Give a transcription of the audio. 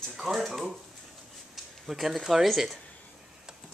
It's a car though. What kind of car is it?